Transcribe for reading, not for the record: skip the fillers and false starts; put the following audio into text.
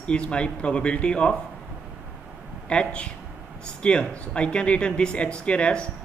Is my probability of h square. So I can written this h square as